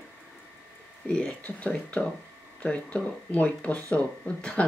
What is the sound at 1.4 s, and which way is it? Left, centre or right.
Speech, centre.